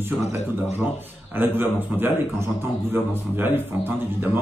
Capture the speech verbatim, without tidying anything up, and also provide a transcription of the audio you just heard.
Sur un plateau d'argent à la gouvernance mondiale. Et quand j'entends gouvernance mondiale, il faut entendre évidemment